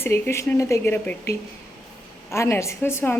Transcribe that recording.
శ్రీకృష్ణుని దగ్గర పెట్టి ఆ నరసింహస్వామి.